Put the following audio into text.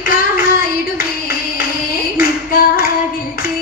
നിക്കാഹായിടുമേ. നിക്കാഹിൽ.